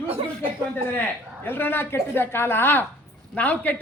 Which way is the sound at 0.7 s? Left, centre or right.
Left.